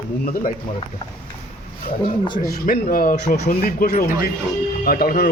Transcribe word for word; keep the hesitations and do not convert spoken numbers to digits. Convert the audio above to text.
মুন্নাদের light মারারটা main Sandeep ঘোষের অভিজিৎ, টালা থানার।